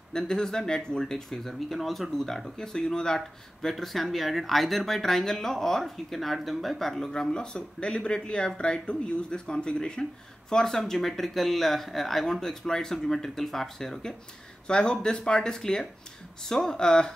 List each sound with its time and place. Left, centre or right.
0.1 s speech: centre
1.5 s speech: centre
3.2 s speech: centre